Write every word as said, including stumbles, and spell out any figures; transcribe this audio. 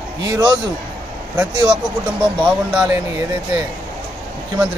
ఈరోజు ప్రతి ఒక్క కుటుంబం బాగుండాలి అని ఏదైతే ముఖ్యమంత్రి.